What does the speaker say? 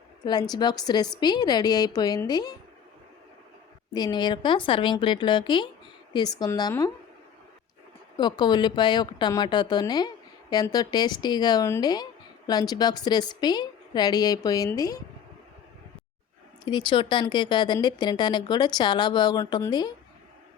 Lunch box recipe ready అయిపోయింది. దీన్ని వేరొక సర్వింగ్ ప్లేట్లోకి తీసుకుందాము. ఒక ఉల్లిపాయ, ఒక టమాటాతోనే ఎంతో టేస్టీగా ఉండి lunch box recipe ready అయిపోయింది. ఇది చూడటానికే కాదండి, తినటానికి కూడా చాలా బాగుంటుంది.